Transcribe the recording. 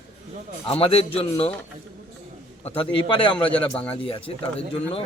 আমাদের জন্য, অর্থাৎ এই পারে আমরা যারা বাঙালি আছি তাদের জন্য।